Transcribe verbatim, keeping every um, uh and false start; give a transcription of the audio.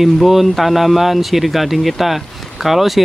Menimbun tanaman sirih gading kita. Kalau